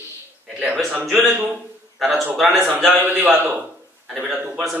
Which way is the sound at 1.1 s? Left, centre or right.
Right.